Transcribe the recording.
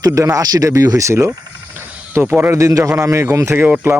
না 80টা ভিউ হয়েছিল। তো পরের দিন যখন আমি ঘুম থেকে উঠলাম।